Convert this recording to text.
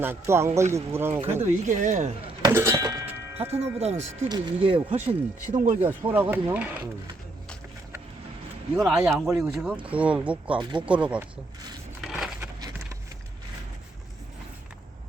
또 안 걸리고 그러는 거. 그래도 이게 파트너보다는 스틸이 이게 훨씬 시동 걸기가 수월하거든요. 이건 아예 안 걸리고 지금. 그건 못 걸어봤어.